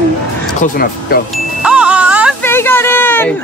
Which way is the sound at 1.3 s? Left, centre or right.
Centre.